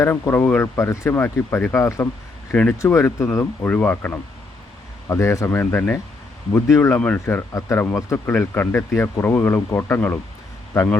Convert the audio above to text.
കുറവുകൾ പരസ്യമാക്കി പരിഹാസം ക്ഷണിച്ചു വരുത്തുന്നതും ഒഴിവാക്കണം. അതേസമയം തന്നെ ബുദ്ധിയുള്ള മനുഷ്യർ അത്തരം വസ്തുക്കളിൽ കണ്ടെത്തിയ കുറവുകളും കോട്ടങ്ങളും തങ്ങൾ.